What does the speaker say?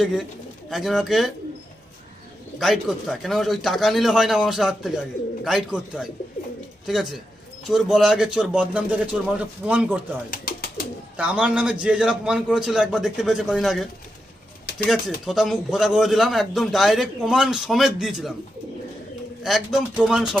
থেকে একজনকে গাইড করতে হয়, কেন ওই টাকা নিলে হয় না, মানুষের হাত থেকে আগে গাইড করতে হয়, ঠিক আছে? চোর বলার আগে চোর বদনাম থেকে চোর মানুষের প্রমাণ করতে হয়। তা আমার নামে যে যারা প্রমাণ করেছিল একবার দেখতে পেয়েছে কদিন আগে, ঠিক আছে? থোতা মুখ ভোতা করে দিলাম, একদম ডাইরেক্ট প্রমাণ সমেত দিয়েছিলাম, একদম প্রমাণ সমেত।